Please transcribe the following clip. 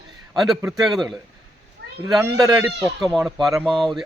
അതിന്റെ പ്രത്യേകതകൾ, ഒരു 2.5 അടി പൊക്കമാണ് പരമാവധി.